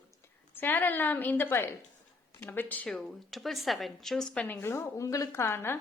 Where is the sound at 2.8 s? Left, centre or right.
Centre.